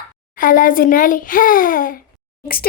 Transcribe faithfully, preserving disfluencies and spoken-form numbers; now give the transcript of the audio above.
అలా తినాలి. నెక్స్ట్.